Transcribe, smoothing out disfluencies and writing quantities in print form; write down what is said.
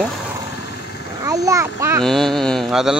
அதெல்லாம்.